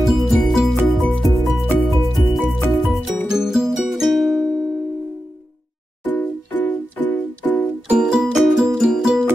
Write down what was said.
(no speech)